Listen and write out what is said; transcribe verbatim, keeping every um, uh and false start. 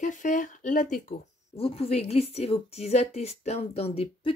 qu'à faire la déco. Vous pouvez glisser vos petits attestants dans des petits